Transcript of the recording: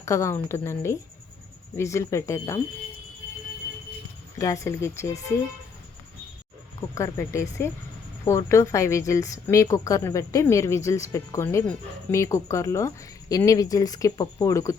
చక్కగా ఉంటుందండి. విజిల్ పెట్టేద్దాం. గ్యాస్ వెలిగించేసి కుక్కర్ పెట్టేసి 4 to 5 whistles, మీ కుక్కర్ని బట్టి మీరు విజిల్స్ పెట్టుకోండి. మీ కుక్కర్లో ఎన్ని విజిల్స్కి పప్పు ఉడుకుతుంది.